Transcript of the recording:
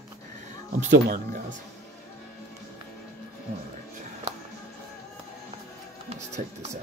I'm still learning, guys. All right. Let's take this out.